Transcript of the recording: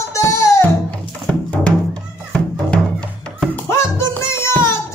دے، او دنیا۔